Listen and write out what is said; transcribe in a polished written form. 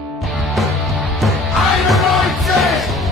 91!